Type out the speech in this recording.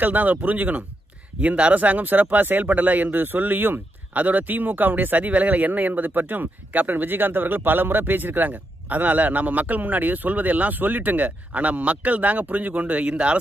மக்கள் தான் அதை புரிஞ்சுக்கணும். இந்த அரசாங்கம் சிறப்பாக செயல்படலை என்று சொல்லியும் அதோட திமுகவுடைய சதி வேலைகளை என்ன என்பதை பற்றியும் கேப்டன் விஜயகாந்த் அவர்கள் பல முறை பேசியிருக்கிறாங்க. அதனால நம்ம மக்கள் முன்னாடி சொல்வதையெல்லாம் சொல்லிட்டுங்க, ஆனால் மக்கள் தாங்க புரிஞ்சு கொண்டு இந்த அரசு.